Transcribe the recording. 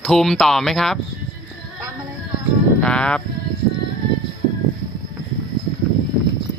ทุมต่อไหมครับ ตามมาเลยค่ะ ครับ